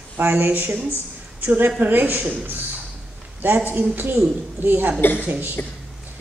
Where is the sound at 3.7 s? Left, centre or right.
Right.